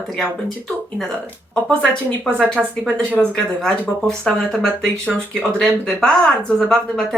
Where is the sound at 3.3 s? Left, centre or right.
Centre.